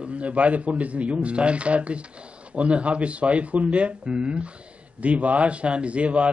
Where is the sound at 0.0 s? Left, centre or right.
Right.